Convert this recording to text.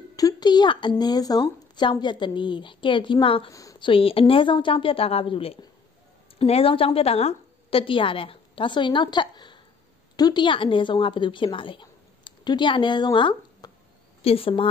ဒုတိယအနည်းဆုံးကျောင်းပျက်တနည်း။ကဲဒီမှာဆိုရင်အနည်းဆုံးကျောင်းပျက်တာကဘယ်သူလဲ။အနည်းဆုံးကျောင်းပျက်တာကတတိယတန်း။ဒါဆိုရင်နောက်ထပ်ဒုတိယအနည်းဆုံးကဘယ်သူဖြစ်မှာလဲ။ဒုတိယအနည်းဆုံးကပဉ္စမ။